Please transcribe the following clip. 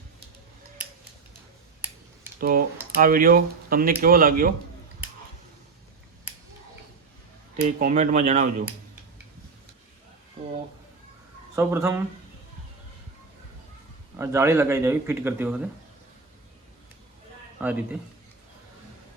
તો આ વિડીયો તમને કેવો લાગ્યો તે કોમેન્ટમાં જણાવજો. તો સૌપ્રથમ આ જાળી લગાવી દેવી ફિટ કરતી વખતે આ રીતે.